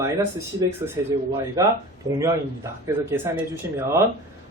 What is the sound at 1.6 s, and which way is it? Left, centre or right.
Speech, centre.